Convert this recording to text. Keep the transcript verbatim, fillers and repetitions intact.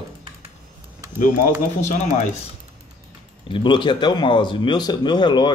Meu mouse não funciona mais. Ele bloqueia até o mouse. Meu, meu relógio.